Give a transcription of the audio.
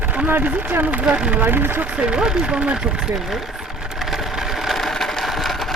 Onlar bizi hiç yalnız bırakmıyorlar. Bizi çok seviyorlar. Biz de onları çok seviyoruz.